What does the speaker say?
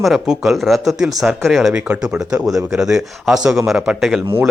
மர பூக்கள் ரத்தத்தில் சர்க்கரை அளவை கட்டுப்படுத்த உதவுகிறது. அசோக மர பட்டைகள் மூல